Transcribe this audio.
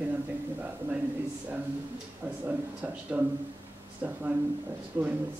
Thing I'm thinking about at the moment is, as I touched on, stuff I'm exploring with